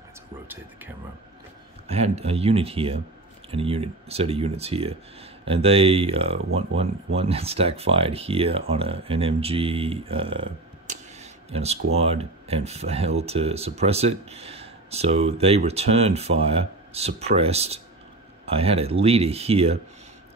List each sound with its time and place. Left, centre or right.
0.5 s speech: centre
1.9 s speech: right